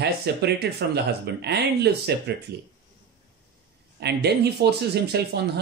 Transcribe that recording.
Has separated from the husband and lives separately, and then he forces himself on her.